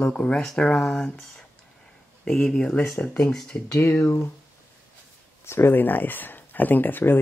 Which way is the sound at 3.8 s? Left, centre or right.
Left.